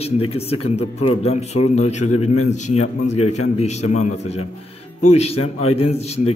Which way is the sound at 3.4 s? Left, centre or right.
Left.